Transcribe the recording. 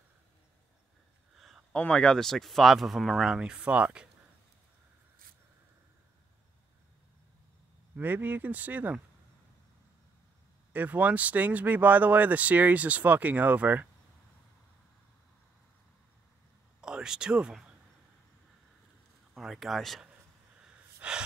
Oh my god, there's like 5 of them around me. Fuck. Maybe you can see them. If one stings me, by the way, the series is fucking over. Oh, there's 2 of them. Alright, guys.